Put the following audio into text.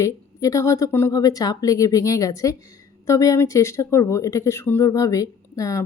এটা হয়তো কোনোভাবে চাপ লেগে ভেঙে গেছে, তবে আমি চেষ্টা করব এটাকে সুন্দরভাবে।